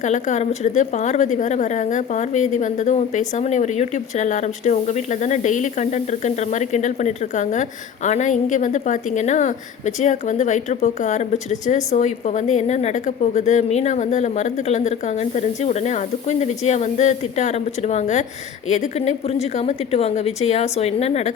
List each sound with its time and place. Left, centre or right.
0.0 s a woman's voice: left